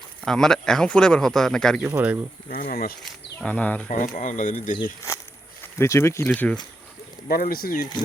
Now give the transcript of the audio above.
আমার এহন ফুলাইবার হতা না, কালকে ফরাইবো? না, না, আনার। আনার। আনার দিলে দেখি। লিচু ইবা কি লিচু? ভালো লিচু।